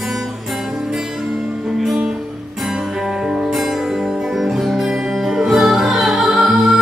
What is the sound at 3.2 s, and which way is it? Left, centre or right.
Music, centre.